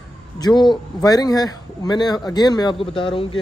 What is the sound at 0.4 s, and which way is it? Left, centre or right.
Speech, centre.